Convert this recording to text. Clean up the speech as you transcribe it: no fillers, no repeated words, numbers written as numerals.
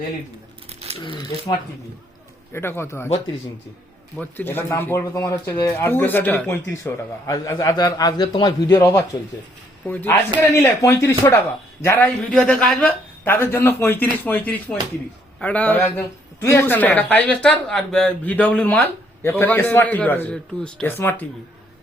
LED smart TV. এটা কত আছে? 32 ইঞ্চি। 32। এটার দাম পড়বে তোমার হচ্ছে যে আজকের কাছে star। 3500 টাকা। আজকে তোমার ভিডিওর অফার চলছে। 35। আজকের নিলে 3500 টাকা। যারা এই ভিডিও দেখে আসবে তাদের জন্য 35, 35, 35। একটা তবে একদম 2 স্টার না, এটা 5 স্টার আর ভিডব্লিউর মাল, স্মার্ট টিভি আছে। 2 star। Smart TV.